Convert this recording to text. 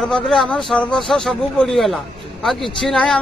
ପାଖରେ ଆମର ସର୍ବସ୍ୱ ସବୁ ପୋଡ଼ିଗଲା, ଆଉ କିଛି ନାହିଁ।